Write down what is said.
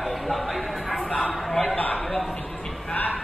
ผมรับไปนะครับ300 บาทไม่ว่าคุณจะซื้อสินค้า